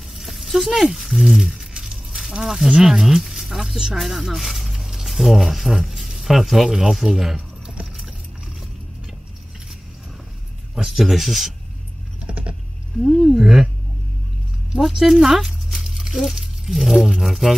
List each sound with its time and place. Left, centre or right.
0.1 s a sound: centre
2.4 s speech: centre
7.3 s keys jangling: right
10.9 s speech: centre
12.3 s a sound: right
13.0 s speech: centre
14.9 s speech: centre
15.8 s a sound: centre
17.2 s speech: centre